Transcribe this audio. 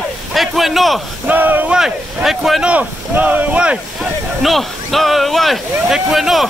Equinor, no way! Equinor, no way! No, no way! Equinor.